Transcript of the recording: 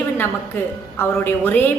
நமக்கு அவருடைய ஒரே